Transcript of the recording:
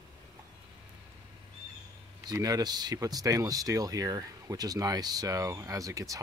As you notice, he put stainless steel here, which is nice, so as it gets